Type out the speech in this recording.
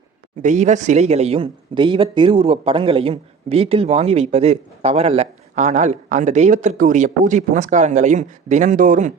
தெய்வ சிலைகளையும் தெய்வ திருவுருவப் படங்களையும் வீட்டில் வாங்கி வைப்பது தவறல்ல. ஆனால் அந்த தெய்வத்திற்கு உரிய பூஜை புனஸ்காரங்களையும் தினந்தோறும்.